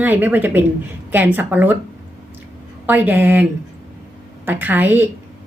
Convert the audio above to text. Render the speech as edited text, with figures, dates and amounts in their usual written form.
ายๆ ไม่ว่าจะเป็นแกนสับปะรด อ้อยแดง ตะไคร้